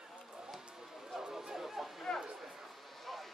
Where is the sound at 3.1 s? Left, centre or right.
Centre.